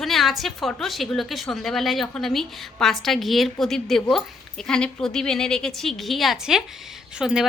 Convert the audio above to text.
এখানে আছে ফটো, সেগুলোকে সন্ধ্যাবেলায় যখন আমি 5টা ঘিয়ের প্রদীপ দেব, এখানে প্রদীপ এনে রেখেছি, ঘি আছে, সন্ধ্যেবেলা।